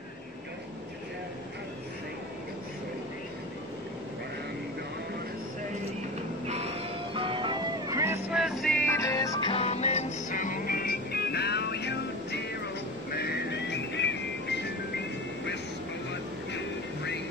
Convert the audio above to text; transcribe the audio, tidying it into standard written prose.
Christmas Eve is coming soon. Now you dear old man, whisper what you'll bring.